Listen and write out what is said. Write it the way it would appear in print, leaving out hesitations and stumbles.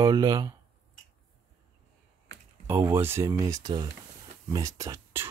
Or was it Mr.